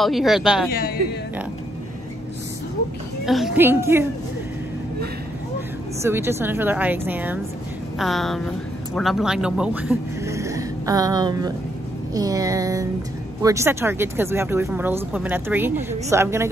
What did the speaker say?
Oh, you heard that? Yeah. So cute. Oh, thank you. So we just finished with our eye exams. We're not blind no more. And we're just at Target because we have to wait for Manolo's appointment at 3. So I'm gonna